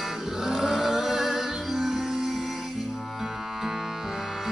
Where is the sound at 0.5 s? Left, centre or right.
Centre.